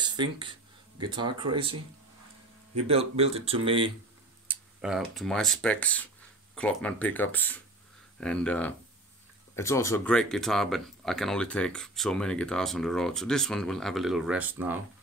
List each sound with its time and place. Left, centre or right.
0.0 s a sound: centre
1.5 s speech: centre
4.5 s speech: centre